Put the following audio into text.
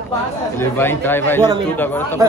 Ele vai entrar e vai ler tudo agora, tá.